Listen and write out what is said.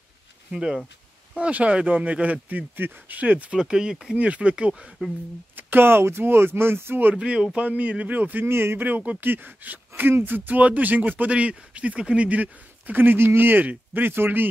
Da. Așa e, Doamne, că te șeți flăcăie, când ești flăcău, cauți, os, mănsor, vreau familie, vreau femeie, vreau copii. Și când ți-o aduci în gospodărie, știți că când e de miere, vrei să o.